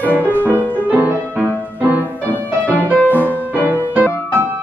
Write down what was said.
(no speech)